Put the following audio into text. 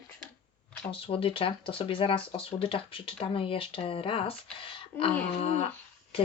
O słodycze. To sobie zaraz o słodyczach przeczytamy jeszcze raz. Nie, A